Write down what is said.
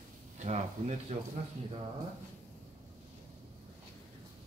자, 본네트 작업 끝났습니다.